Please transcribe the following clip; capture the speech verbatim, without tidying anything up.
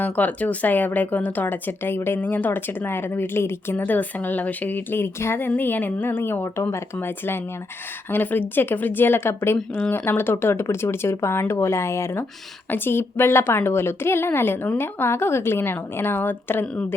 കുറച്ച് ദിവസമായി അവിടെയൊക്കെ ഒന്ന് തുടച്ചിട്ട്. ഇവിടെ ഇന്ന് ഞാൻ തുടച്ചിടുന്നായിരുന്നു വീട്ടിലിരിക്കുന്ന ദിവസങ്ങളിൽ. പക്ഷേ വീട്ടിലിരിക്കാതെ എന്ത് ചെയ്യാൻ, എന്നും ഈ ഓട്ടവും പരക്കം പാച്ചിലും തന്നെയാണ്. അങ്ങനെ ഫ്രിഡ്ജൊക്കെ ഫ്രിഡ്ജിലൊക്കെ അപ്പടിയും നമ്മൾ തൊട്ട് തൊട്ട് പിടിച്ച് പിടിച്ച് ഒരു പാണ്ട് പോലെ ആയായിരുന്നു. ചീപ്പ് വെള്ള പാണ്ട് പോലെ, ഒത്തിരി അല്ല എന്നാലും പിന്നെ ആകെയൊക്കെ ക്ലീനാണ്. ഞാൻ അത്ര.